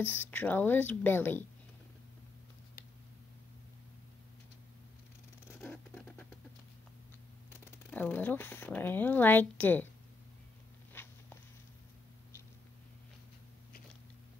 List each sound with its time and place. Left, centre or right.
0.0 s speech: centre
5.5 s a sound: centre
7.9 s speech: centre
10.9 s walk: centre